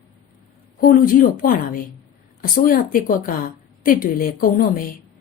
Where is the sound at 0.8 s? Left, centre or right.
Left.